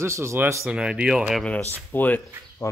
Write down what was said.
This is less than ideal having a split on